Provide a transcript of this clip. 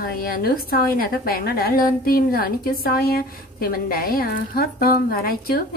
Rồi nước sôi nè các bạn, nó đã lên tim rồi, nó chưa sôi ha. Thì mình để hết tôm vào đây trước.